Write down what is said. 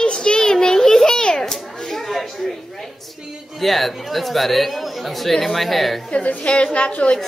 He's straightening his hair. Yeah, that's about it. I'm straightening my hair. Because his hair is naturally